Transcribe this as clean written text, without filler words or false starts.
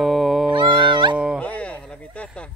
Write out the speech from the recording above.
Vaya, a la mitad está.